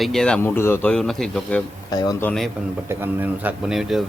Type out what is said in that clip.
થઈ ગયા હતા, મોઢું તો ધોયું નથી, જોકે કાંઈ વાંધો નહીં, પણ બટેકાનું એનું શાક બનાવ્યું છે.